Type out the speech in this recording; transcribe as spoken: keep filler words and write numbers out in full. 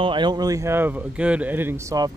I don't really have a good editing software.